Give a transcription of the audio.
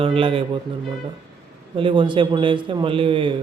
లాగా అయిపోతుంది అనమాట. మళ్ళీ కొంతసేపు ఉండేస్తే మళ్ళీ.